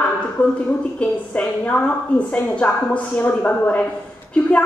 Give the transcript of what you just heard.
I contenuti che insegna Giacomo siano di valore. Più che